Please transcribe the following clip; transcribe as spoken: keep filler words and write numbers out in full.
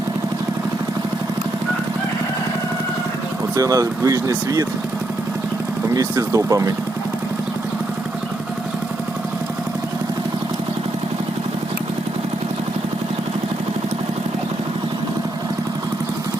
Оце у нас ближній світ у місті з допами.